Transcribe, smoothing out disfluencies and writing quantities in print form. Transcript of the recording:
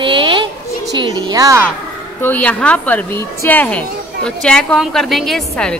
चिड़िया। तो यहाँ पर भी च है, तो च को हम कर देंगे।